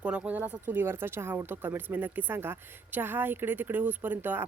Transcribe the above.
कोणाकोणाला असा चुलीवरचा चहा आवडतो कमेंट्समध्ये नक्की सांगा. चहा इकडे तिकडे होईपर्यंत.